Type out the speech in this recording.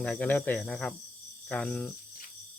ไหนก็แล้วแต่นะครับ การ